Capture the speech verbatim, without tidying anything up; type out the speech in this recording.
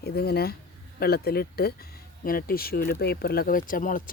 ഇതിങ്ങനെ വെള്ളത്തിലിട്ട് ഇങ്ങനെ ടിഷ്യൂവിൽ പേപ്പറിലൊക്കെ വെച്ചാൽ മുളച്ച്.